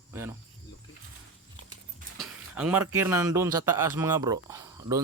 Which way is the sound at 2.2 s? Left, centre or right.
Centre.